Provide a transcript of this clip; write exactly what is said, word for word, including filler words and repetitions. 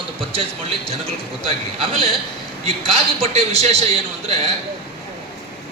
Purchase ಮಾಡಲಿ, ಜನಗಳಿಗೆ ಗೊತ್ತಾಗಲಿ. ಆಮೇಲೆ ಈ ಖಾದಿ ಬಟ್ಟೆ ವಿಶೇಷ ಏನು ಅಂದರೆ.